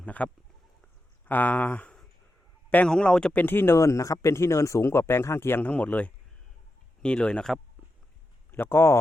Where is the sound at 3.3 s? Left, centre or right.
Left.